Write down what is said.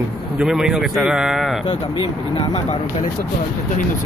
Yo me imagino que estará... Pero también, porque nada más, para romper esto es inocente.